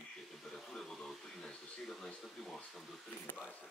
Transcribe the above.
Višje temperature bodo od 13 do 17, na Primorskem do 23.